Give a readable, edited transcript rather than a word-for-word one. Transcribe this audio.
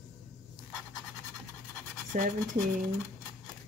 17.